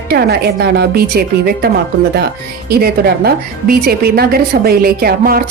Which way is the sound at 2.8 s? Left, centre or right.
Right.